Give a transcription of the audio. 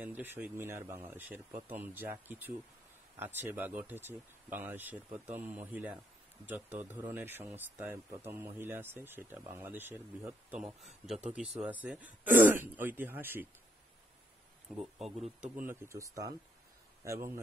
কেন্দ্রীয় শহীদ মিনার বাংলাদেশের প্রথম যা কিছু আছে বা ঘটেছে, বাংলাদেশের প্রথম মহিলা, যত ধরনের সংস্থায় প্রথম মহিলা আছে, সেটা বাংলাদেশের বৃহত্তম যত কিছু আছে ঐতিহাসিক ও গুরুত্বপূর্ণ কিছু স্থান এবং।